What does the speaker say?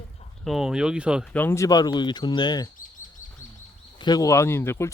여기서 양지 바르고 이게 좋네. 계곡 아닌데 꿀.